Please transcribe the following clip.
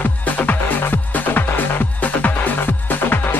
(no speech)